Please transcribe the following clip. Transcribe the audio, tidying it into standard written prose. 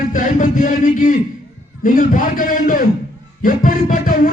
57 நீக்கி நீங்கள் பார்க்க வேண்டும். எப்படிப்பட்ட.